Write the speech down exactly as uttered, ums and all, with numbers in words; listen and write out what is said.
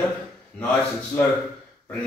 Nice and slow. Bring